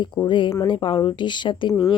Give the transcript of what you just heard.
করে মানে পাউরুটির সাথে নিয়ে।